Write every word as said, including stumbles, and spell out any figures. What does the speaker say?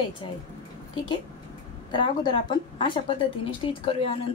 घ्यायचे आहे. ठीक आहे, तर अगोदर आपण अशा पद्धतीने स्टिच करूया. नंतर.